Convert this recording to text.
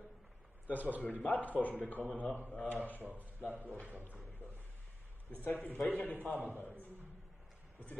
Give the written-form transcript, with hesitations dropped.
Das, was wir über die Marktforschung bekommen haben, ah, schwarz, Blatt or something like that. Das zeigt, in welcher Gefahr man da ist. Dass die